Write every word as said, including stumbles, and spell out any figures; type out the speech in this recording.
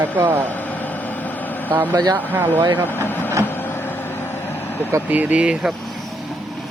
ก็ตามระยะ ห้าร้อย ครับ ปกติดีครับ